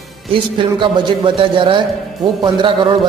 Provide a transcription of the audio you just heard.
इस फिल्म का बजट बताया जा रहा है वो 15 करोड़।